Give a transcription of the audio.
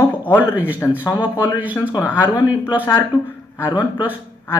Of all resistance, sum of all resistance କ'ଣ? R1 plus R2, R1 plus R।